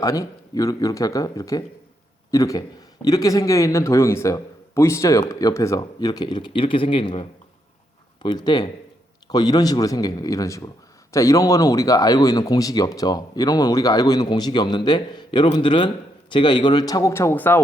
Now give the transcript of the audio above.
아니, 요렇게 할까요? 이렇게 이렇게 이렇게 생겨 있는 도형이 있어요. 보이시죠? 옆에서 이렇게 이렇게 이렇게 생겨 있는 거예요. 보일 때 거의 이런 식으로 생겨 있는 거예요. 이런 식으로. 자, 이런 거는 우리가 알고 있는 공식이 없죠. 이런 건 우리가 알고 있는 공식이 없는데 여러분들은 제가 이거를 차곡차곡 쌓아.